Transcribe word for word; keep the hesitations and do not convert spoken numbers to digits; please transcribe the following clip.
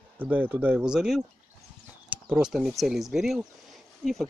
Когда я туда его залил, просто мицелий сгорел, и фактически.